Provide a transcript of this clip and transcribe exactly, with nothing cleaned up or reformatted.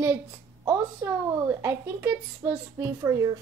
It's also, I think it's supposed to be for your